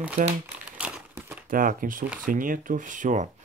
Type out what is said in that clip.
Так, инструкции нету, все.